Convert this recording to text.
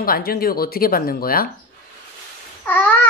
안전교육 어떻게 받는 거야?